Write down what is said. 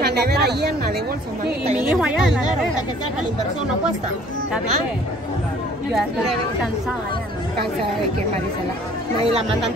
La nevera llena de bolsas, mamita. Sí, y mi hijo allá en la nevera. O sea, que sea que la inversión no cuesta. ¿Sabe qué? Yo ya estoy cansada ya. ¿Cansada de qué, Marisela? Nadie la mandan.